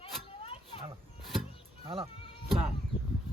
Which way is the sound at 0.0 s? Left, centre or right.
Left.